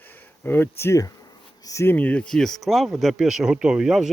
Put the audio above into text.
Ті сім'ї, які склав, де пише готові, я вже.